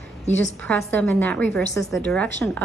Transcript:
You just press them and that reverses the direction